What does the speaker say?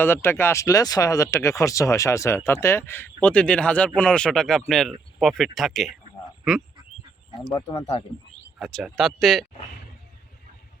হাজার টাকা আসলে 6,000 টাকা খরচ হয়, 6,500, তাতে প্রতিদিন 1000-1500 টাকা আপনার প্রফিট থাকে। হ্যাঁ। হুম? এখন বর্তমান থাকে। আচ্ছা, তাতে।